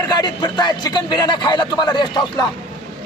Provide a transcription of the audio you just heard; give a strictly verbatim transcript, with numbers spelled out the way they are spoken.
गाडीत फिरताय चिकन बिर्याणी खायला तुम्हाला रेस्ट हाऊसला.